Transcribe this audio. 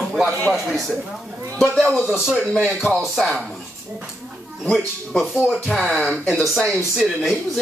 Watch what he said. But there was a certain man called Simon, which before time in the same city, now he was